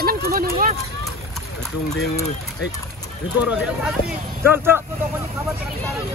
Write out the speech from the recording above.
Nang chulo ning mo. Chung ding. Ei, chol, chol.